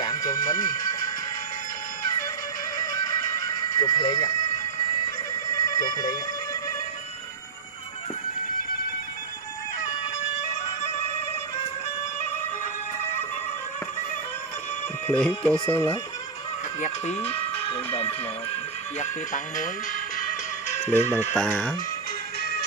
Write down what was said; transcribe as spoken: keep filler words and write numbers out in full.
Cảm cho mình. Chụp lên ạ. Chụp lên ạ. ភ្លេងចូលសិល យ៉ាក់ពីរ លេងដើមខ្នោត យ៉ាក់ពីរតាំងមួយ ភ្លេងបងតា។